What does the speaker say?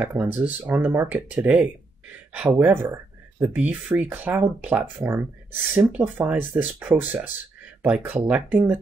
Lenses on the market today. However, the Beefree Cloud platform simplifies this process by collecting the